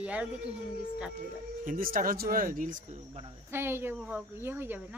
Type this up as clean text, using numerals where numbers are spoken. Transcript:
আর ওদিকে হিন্দি স্টার্ট হয়ে গেছে। হিন্দি স্টার্ট হচ্ছে, ওরা রিলস বানাবে। হ্যাঁ, এই যে ইয়ে হয়ে যাবে না।